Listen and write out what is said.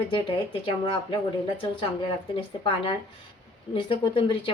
देठ आहे, त्याच्यामुळे आपल्या वडीला चव चांगली लागते. नुसतं कोथिंबीरच्या.